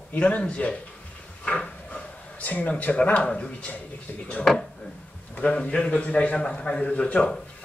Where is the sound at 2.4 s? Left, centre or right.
Left.